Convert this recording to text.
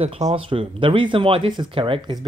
The classroom. The reason why this is correct is